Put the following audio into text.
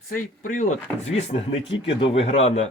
Цей прилад, звісно, не тільки до Веграна.